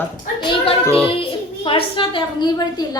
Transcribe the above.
এই বাড়িতে ফার্স্ট রাত এবং এই বাড়িতে।